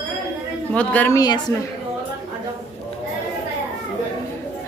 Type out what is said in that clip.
बहुत गर्मी है इसमें।